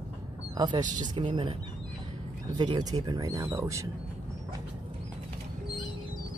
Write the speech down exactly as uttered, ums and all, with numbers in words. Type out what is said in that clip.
Oh, fish, just give me a minute. I'm videotaping right now the ocean.